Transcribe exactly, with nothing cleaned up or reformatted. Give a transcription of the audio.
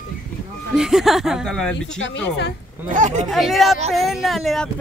Falta la del bichito. Le da pena, le da pena.